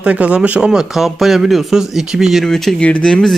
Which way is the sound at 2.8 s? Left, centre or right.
Left.